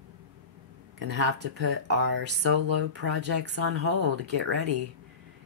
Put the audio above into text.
Gonna have to put our solo projects on hold. Get ready.